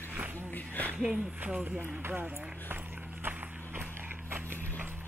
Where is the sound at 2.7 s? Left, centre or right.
Right.